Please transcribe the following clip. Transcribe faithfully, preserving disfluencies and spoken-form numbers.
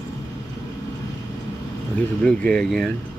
Well, here's a blue jay again.